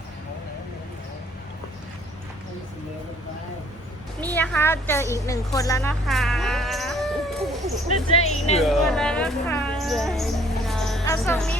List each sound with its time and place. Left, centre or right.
4.2 s a woman's voice: centre
8.1 s speech: centre
8.6 s speech: centre